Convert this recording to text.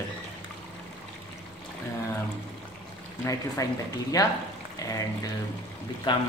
nitrifying bacteria and become